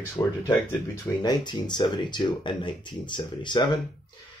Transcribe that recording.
Were detected between 1972 and 1977.